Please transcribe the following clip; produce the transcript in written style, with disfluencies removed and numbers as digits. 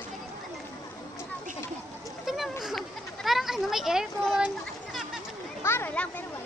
Tignan mo. Parang ano, may aircon. Para lang, pero wala.